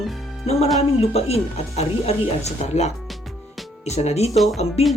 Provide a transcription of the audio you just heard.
Ng maraming lupain at ari-arian sa Tarlac. Isa na dito ang building.